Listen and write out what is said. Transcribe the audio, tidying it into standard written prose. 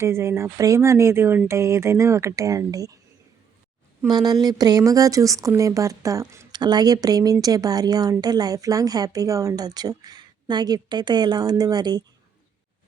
అయినా ప్రేమ అనేది ఉంటే ఏదైనా ఒకటే అండి. మనల్ని ప్రేమగా చూసుకునే భర్త, అలాగే ప్రేమించే భార్య ఉంటే లైఫ్ లాంగ్ హ్యాపీగా ఉండొచ్చు. నా గిఫ్ట్ అయితే ఎలా ఉంది మరి?